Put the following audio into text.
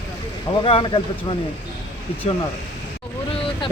అవగాహన కల్పించమని ఇచ్చి ఉన్నారు. ఊరు.